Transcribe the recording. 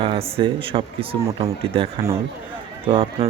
আছে সব কিছু মোটামুটি দেখানোর। তো আপনারা।